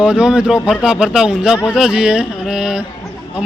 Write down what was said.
તો જો મિત્રો, ફરતા ફરતા ઊંઝા પહોંચ્યા છીએ અને.